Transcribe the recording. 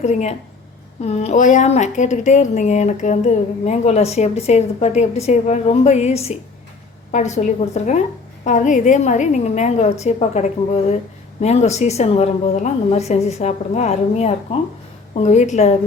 இருக்கிறீங்க, ஓயாமல் கேட்டுக்கிட்டே இருந்தீங்க. எனக்கு வந்து மேங்கோ லஸ்ஸி எப்படி செய்கிறது பாட்டி, எப்படி செய்கிறது பாட்டி, ரொம்ப ஈஸி பாட்டி சொல்லி கொடுத்துருக்கேன் பாருங்கள். இதே மாதிரி நீங்கள் மேங்கோ சீப்பாக கிடைக்கும்போது, மேங்கோ சீசன் வரும்போதெல்லாம் இந்த மாதிரி செஞ்சு சாப்பிடுங்க, அருமையாக இருக்கும். உங்கள் வீட்டில்.